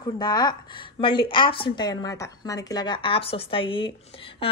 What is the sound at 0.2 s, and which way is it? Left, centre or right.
A woman's voice, centre.